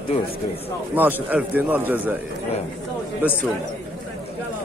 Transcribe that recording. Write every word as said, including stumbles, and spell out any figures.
douze douze. اثناش ألف دينار جزائري. بالسومه.